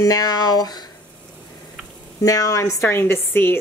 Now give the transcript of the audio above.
Now I'm starting to see.